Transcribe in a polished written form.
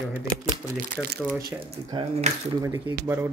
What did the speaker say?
जो है देखिए प्रोजेक्टर तो शायद दिखाया मैंने शुरू में, देखिए एक बार और।